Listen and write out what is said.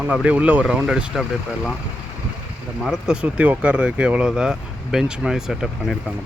அவங்க அப்படியே உள்ளே ஒரு ரவுண்ட் அடிச்சுட்டு அப்படியே போயிடலாம். இந்த மரத்தை சுற்றி உட்கார்றதுக்கு எவ்வளோதான் பெஞ்ச் மாதிரி செட்டப் பண்ணியிருக்காங்க.